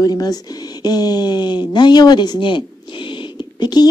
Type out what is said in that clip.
おります。内容はですね、北京